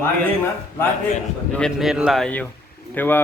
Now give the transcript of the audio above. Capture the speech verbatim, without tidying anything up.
หลายเพลงนะหลายเพลง เห็นเห็นหลายอยู่ถือว่า.